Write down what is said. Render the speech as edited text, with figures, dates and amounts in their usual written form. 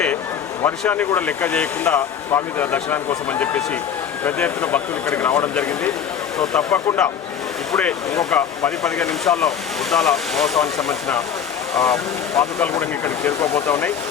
వర్షాన్ని కూడా లెక్క చేయకుండా స్వామి దర్శనాని కోసం అని చెప్పేసి పెద్ద ఎత్తున భక్తులు ఇక్కడికి రావడం జరిగింది. సో తప్పకుండా ఇప్పుడే ఇంకొక 10-15 నిమిషాల్లో బుద్దాల మహోత్సవానికి సంబంధించిన పాదుకలు కూడా ఇక్కడికి చేరుకోబోతా ఉన్నాయి.